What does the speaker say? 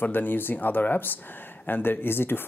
Than using other apps, and they're easy to